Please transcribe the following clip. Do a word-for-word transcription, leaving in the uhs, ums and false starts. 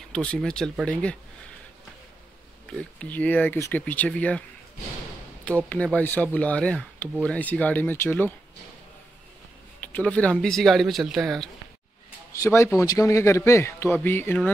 तो उसी में चल पड़ेंगे। तो एक ये है कि उसके पीछे भी है, तो अपने भाई साहब बुला रहे हैं, तो बोल रहे हैं इसी गाड़ी में चलो। तो चलो फिर हम भी इसी गाड़ी में चलते हैं यार। सो भाई पहुंच गए उनके घर पे। तो अभी इन्होंने।